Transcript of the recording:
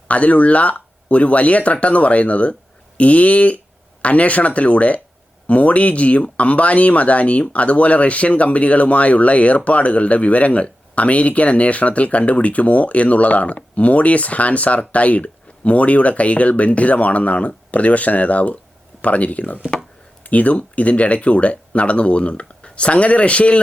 അതിലുള്ള ഒരു വലിയ ത്രെട്ടെന്ന് പറയുന്നത് ഈ അന്വേഷണത്തിലൂടെ മോഡിജിയും അംബാനിയും അദാനിയും അതുപോലെ റഷ്യൻ കമ്പനികളുമായുള്ള ഏർപ്പാടുകളുടെ വിവരങ്ങൾ അമേരിക്കൻ അന്വേഷണത്തിൽ കണ്ടുപിടിക്കുമോ എന്നുള്ളതാണ്. Modi's hands are tied, മോഡിയുടെ കൈകൾ ബന്ധിതമാണെന്നാണ് പ്രതിപക്ഷ നേതാവ് പറഞ്ഞിരിക്കുന്നത്. ഇതും ഇതിന്റെ ഇടയ്ക്കൂടെ നടന്നു പോകുന്നുണ്ട്. സംഗതി റഷ്യയിൽ.